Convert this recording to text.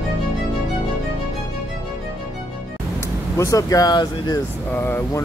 What's up, guys? It is 1